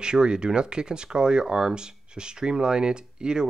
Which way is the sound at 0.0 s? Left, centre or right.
Centre.